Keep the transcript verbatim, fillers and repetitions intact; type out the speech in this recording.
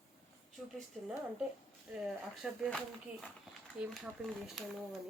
చూపిస్తున్నా. అంటే అక్షరాభ్యాసంకి ఏం షాపింగ్ చేసినాను అని.